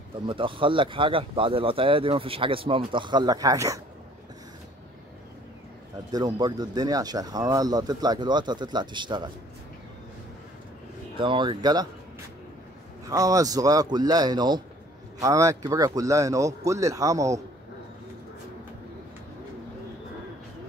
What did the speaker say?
طب متأخر لك حاجة بعد القطعية دي؟ مفيش حاجة اسمها متأخر لك حاجة. هديلهم برضو الدنيا عشان الحمامة اللي هتطلع دلوقتي هتطلع تشتغل. تمام يا رجاله؟ الحمامة الصغيرة كلها هنا اهو، الحمامة الكبيرة كلها هنا اهو، كل الحمامة اهو.